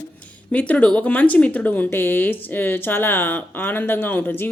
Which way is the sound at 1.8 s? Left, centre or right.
Left.